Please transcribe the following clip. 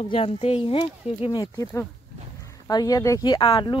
जानते ही हैं क्योंकि मेथी तो। और ये देखिए आलू।